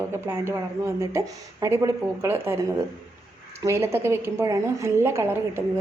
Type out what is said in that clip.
ഒക്കെ പ്ലാന്റ് വളർന്നു വന്നിട്ട് അടിപൊളി പൂക്കൾ തരുന്നത്. വെയിലത്തൊക്കെ വെക്കുമ്പോഴാണ് നല്ല കളർ കിട്ടുന്നത്.